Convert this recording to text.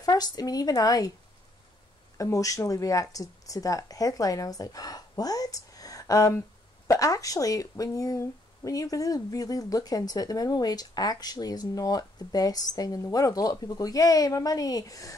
First, I mean, even I emotionally reacted to that headline. I was like, what? But actually, when you really, really look into it, the minimum wage actually is not the best thing in the world. A lot of people go, yay, more money.